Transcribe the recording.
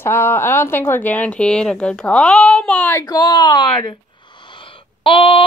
I don't think we're guaranteed a good card. Oh my god! Oh!